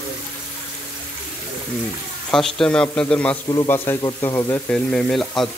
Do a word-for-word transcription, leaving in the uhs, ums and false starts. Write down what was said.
First টাইমে আপনাদের মাছগুলো বাছাই করতে হবে, ফেল মেমেল।